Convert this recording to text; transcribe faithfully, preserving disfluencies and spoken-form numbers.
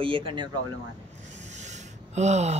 ये करने में प्रॉब्लम आ रही है।